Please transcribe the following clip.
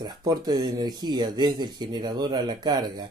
Transporte de energía desde el generador a la carga.